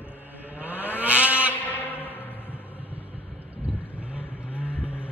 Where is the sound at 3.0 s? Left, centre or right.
Right.